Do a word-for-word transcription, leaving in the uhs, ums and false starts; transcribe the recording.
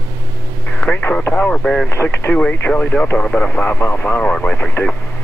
Greensboro Tower, bearing six two eight Charlie Delta on about a five mile final, runway three two.